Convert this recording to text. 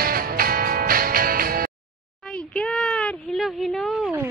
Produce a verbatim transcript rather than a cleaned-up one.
My God! Hello, hello!